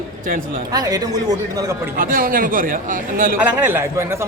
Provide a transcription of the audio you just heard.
Chance ഉള്ള? ഏറ്റവും കൂടുതൽ വോട്ട് കിട്ടുന്ന ആൾ കപ്പടിക്കും. അത് ഞങ്ങൾക്കും അറിയാം. എന്നാലും അല്ല, അങ്ങനെയല്ല. ഇപ്പൊ എന്നെ.